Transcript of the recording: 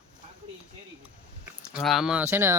હા, આમાં છે ને.